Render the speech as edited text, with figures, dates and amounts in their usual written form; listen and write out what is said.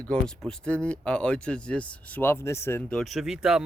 Z pustyni, a ojciec jest sławny syn Dolce Vita.